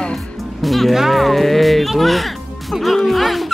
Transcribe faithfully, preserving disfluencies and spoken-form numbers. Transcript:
Jee, boer.